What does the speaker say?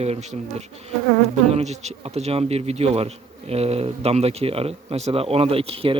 Vermiştimdir. Bundan önce atacağım bir video var. Damdaki arı. Mesela ona da iki kere.